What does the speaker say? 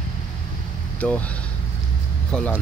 Do Holandii.